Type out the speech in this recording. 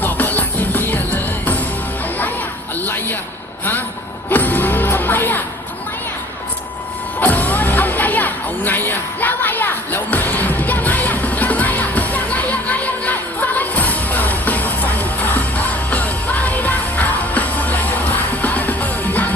บอกว่ารักเฮียๆเลย อะไรอ่ะ อะไรอ่ะ ฮะ ทำไมอ่ะทำไมอ่ะโอ๊ยเอาไงอ่ะ เอาไงอ่ะ แล้วไงอ่ะ แล้วไงอ่ะ ยังไงอ่ะยังไงอ่ะยังไงยังไงยังไงฟัง เออพี่ก็ฟังอยู่ ฟังนะ พูดอะไรกันวะ